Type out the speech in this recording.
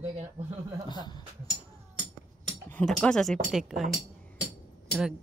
Dako sa septic oy. Rag.